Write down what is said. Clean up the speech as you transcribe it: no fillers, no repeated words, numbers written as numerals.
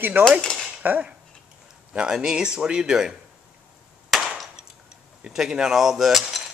Noise? Huh? Now, Anise, what are you doing? You're taking down all the